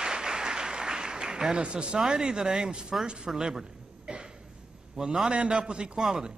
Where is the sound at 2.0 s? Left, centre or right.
Centre.